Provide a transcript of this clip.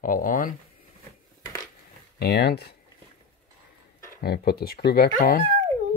All on. And let me put the screw back on.